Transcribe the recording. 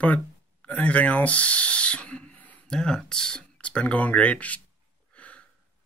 But anything else? Yeah, it's been going great. Just